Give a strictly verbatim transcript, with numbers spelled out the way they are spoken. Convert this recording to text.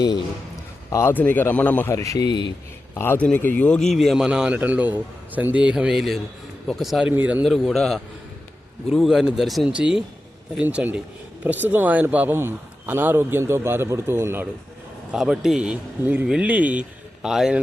ఆధునిక రమణ మహర్షి, ఆధునిక యోగి వేమన అనటంలో సందేహమే లేదు. ఒకసారి మీరందరూ కూడా గురువు గారిని దర్శించి తరించండి. ప్రస్తుతం ఆయన పాపం అనారోగ్యంతో బాధపడుతూ ఉన్నాడు. కాబట్టి మీరు వెళ్ళి ఆయన.